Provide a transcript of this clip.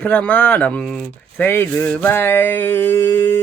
பிரமாணம் செய்து வை.